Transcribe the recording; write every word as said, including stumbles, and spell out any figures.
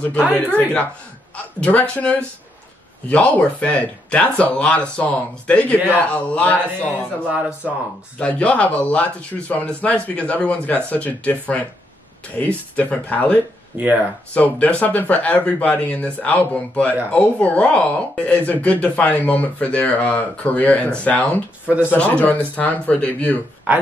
I A good way to take it out. Uh, Directioners, y'all were fed. That's a lot of songs. They give yeah, y'all a lot of songs. That is a lot of songs. Like, y'all have a lot to choose from, and it's nice because everyone's got such a different taste, different palette. Yeah. So there's something for everybody in this album, but yeah. overall, it's a good defining moment for their uh, career and sound. For the song. especially During this time for a debut. I